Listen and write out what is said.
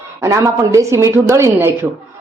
અને આમાં પણ દેશી મીઠું દળીને નાખ્યું.